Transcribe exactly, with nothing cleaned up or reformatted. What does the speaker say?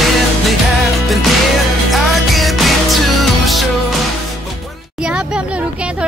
Really happening? I can't be too sure. यहाँ पे हम लोग रुके हैं थोड़ा।